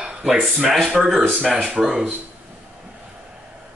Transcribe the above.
Like Smash Burger or Smash Bros?